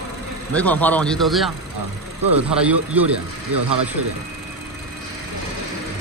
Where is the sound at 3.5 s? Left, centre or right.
Right.